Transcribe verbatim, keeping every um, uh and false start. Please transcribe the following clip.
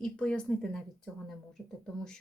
І пояснити навіть цього не можете, тому що.